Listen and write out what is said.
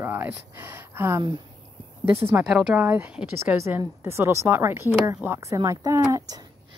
Drive. This is my pedal drive. It just goes in this little slot right here, locks in like that.